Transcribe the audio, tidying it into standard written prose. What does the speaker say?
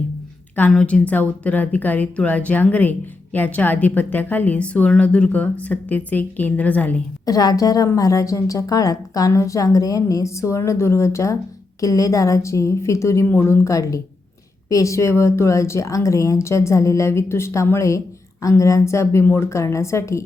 कान्होजींचा उत्तराधिकारी तुळाजी आंग्रे याच्या आधिपत्याखाली सुवर्णदुर्ग सत्तेचे एक केंद्र झाले. राजाराम महाराजांच्या काळात कान्होजी आंग्रे यांनी सुवर्णदुर्गच्या किल्लेदाराची फितुरी मोडून काढली. पेशवे व तुळाजी आंग्रे यांच्यात झालेल्या वितुष्टामुळे आंग्र्यांचा बिमोड करण्यासाठी.